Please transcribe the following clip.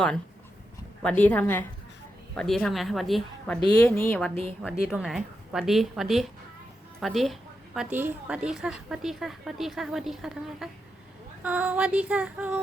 ก่อน หวัดดีทำไง หวัดดีทำไงหวัดดีหวัดดีนี่หวัดดีหวัดดีตรงไหนหวัดดีหวัดดี หวัดดีหวัดดีหวัดดีค่ะหวัดดีค่ะหวัดดีค่ะหวัดดีค่ะทำไงคะ อ๋อหวัดดีค่ะ